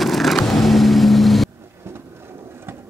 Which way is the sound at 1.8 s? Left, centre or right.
Right.